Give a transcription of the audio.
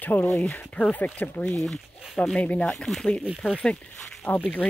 Totally perfect to breed, but maybe not completely perfect. I'll be